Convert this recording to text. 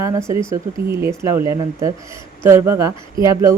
छान असं दिसत होती ही लेस लावल्यानंतर. तर बघा, या ब्लाऊज.